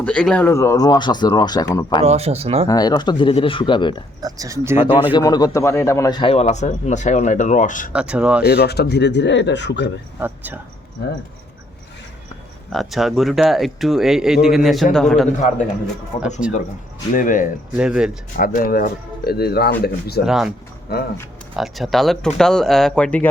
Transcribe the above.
এগুলা হলো রস আছে, রস এখনো পানি। রস আছে না? হ্যাঁ, এই রসটা ধীরে ধীরে শুকাবে এটা। আচ্ছা, ধীরে হয়তো অনেকে মনে করতে পারে এটা মনে হয় সাইওয়াল আছে, না সাইওয়াল না, এটা রস। আচ্ছা, রস। এই রসটা ধীরে ধীরে এটা শুকাবে। আচ্ছা। হ্যাঁ। আচ্ছা, গরুটা একটু এই দিকে নিয়ে আসেন তো, হাঁটান। ঘাড় দেখেন কত সুন্দর ঘাড়, লেভেল। লেভেল। আর এই যে রান দেখেন পিছনে। রান। হ্যাঁ। আচ্ছা, তাহলে টোটাল কয়টি?